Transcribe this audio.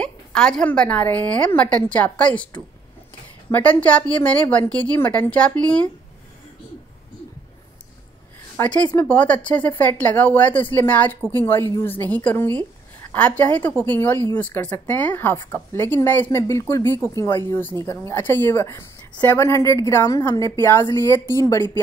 आज हम बना रहे हैं मटन चाप का स्टू। मटन चाप ये मैंने 1 kg mutton चाप लिए हैं। अच्छा, इसमें बहुत अच्छे से फैट लगा हुआ है तो इसलिए मैं आज cooking oil use नहीं करूँगी। आप चाहे तो cooking oil use कर सकते हैं हाफ कप, लेकिन मैं इसमें बिल्कुल भी cooking oil use नहीं करूँगी। अच्छा, ये 700 ग्राम हमने प्याज लिए, 3 बड़ी प्याज।